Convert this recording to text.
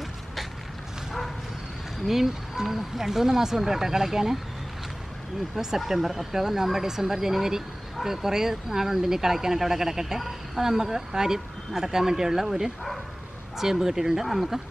ഇനിയും 2-3 മാസം ഉണ്ട് കേട്ടോ കിളയ്ക്കാൻ. ഇപ്പോൾ September, October, November, December, ജനുവരി കുറേ നാളുണ്ട് ഇനി കിളയ്ക്കാനായിട്ട്. അവിടെ കിടക്കട്ടെ. അപ്പോൾ നമുക്ക് കാര്യം നടക്കാൻ വേണ്ടിയുള്ള ഒരു ചേമ്പ് കിട്ടിയിട്ടുണ്ട്. നമുക്ക്.